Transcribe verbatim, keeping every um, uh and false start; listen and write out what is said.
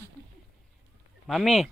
Mummy.